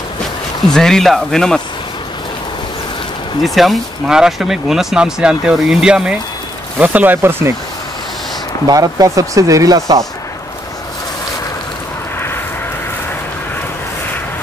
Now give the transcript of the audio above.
जहरीला वेनमस, जिसे हम महाराष्ट्र में घोनस नाम से जानते हैं और इंडिया में Russell viper snake, Bharat का सबसे जहरीला सांप।